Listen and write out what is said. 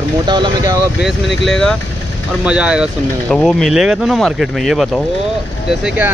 मोटा वाला में क्या होगा, बेस में निकलेगा और मज़ा आएगा सुनने में। तो वो मिलेगा तो ना मार्केट में, ये बताओ। वो जैसे क्या।